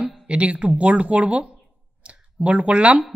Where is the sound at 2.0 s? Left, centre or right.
Right.